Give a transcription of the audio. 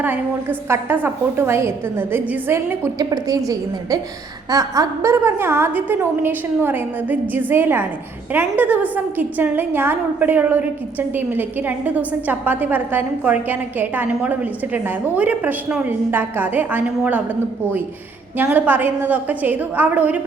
അനുമോൾക്ക് കട്ട സപ്പോർട്ടുമായി എത്തുന്നത് ജിസേലിനെ കുറ്റപ്പെടുത്തുകയും ചെയ്യുന്നുണ്ട്. അക്ബർ പറഞ്ഞ ആദ്യത്തെ നോമിനേഷൻ എന്ന് പറയുന്നത് ജിസേലാണ്. 2 ദിവസം കിച്ചണിൽ ഞാൻ ഉൾപ്പെടെയുള്ള ഒരു കിച്ചൺ ടീമിലേക്ക് 2 ദിവസം ചപ്പാത്തി പരത്താനും കുഴയ്ക്കാനൊക്കെ ആയിട്ട് അനുമോളെ വിളിച്ചിട്ടുണ്ടായിരുന്നു. ഒരു പ്രശ്നവും ഉണ്ടാക്കാതെ അനുമോൾ അവിടെ നിന്ന് പോയി. ഞങ്ങൾ പറയുന്നതൊക്കെ ചെയ്തു. അവിടെ ഒരു